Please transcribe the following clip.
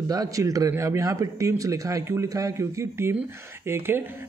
The children. अब यहाँ पे टीम्स लिखा है, क्यों लिखा है? क्योंकि टीम एक है।